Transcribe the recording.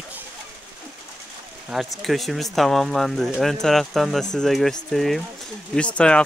Artık köşümüz tamamlandı. Ön taraftan da size göstereyim. Üst taraf.